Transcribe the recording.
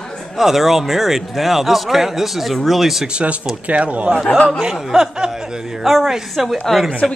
Oh, they're all married now. This is a really successful catalog. Okay. All right, so we